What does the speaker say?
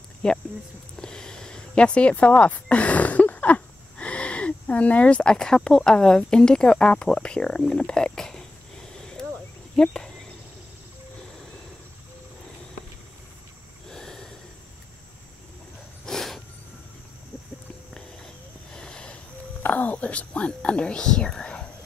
Yep. Yeah, see, it fell off. And there's a couple of indigo apple up here I'm going to pick. Really? Yep. Oh, there's one under here.